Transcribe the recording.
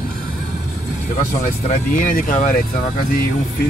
Queste qua sono le stradine di Clavaretto, sono quasi un film.